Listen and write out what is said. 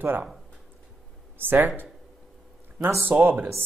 Certo? Nas sobras,